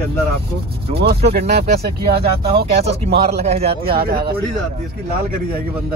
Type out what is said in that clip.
अंदर आपको। दोस्त को किडनैप कैसे किया जाता हो, कैसे उसकी मार लगाई जाती है, आज आगा तोड़ी जाती है, इसकी लाल करी जाएगी बंदा।